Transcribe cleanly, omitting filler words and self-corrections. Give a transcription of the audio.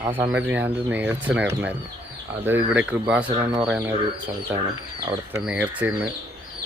ആ സമയത്ത് ഞാനൊരു നേർച്ച നേർന്നായിരുന്നു. അത് ഇവിടെ കൃപാസനം എന്ന് പറയുന്ന ഒരു സ്ഥലത്താണ്. അവിടുത്തെ നേർച്ചയിൽ നിന്ന്.